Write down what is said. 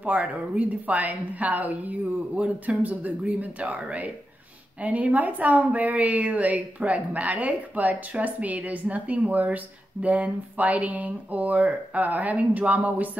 Part or redefine what the terms of the agreement are, right? And it might sound very like pragmatic, but trust me, there's nothing worse than fighting or having drama with